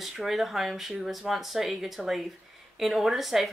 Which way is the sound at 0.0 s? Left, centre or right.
Centre.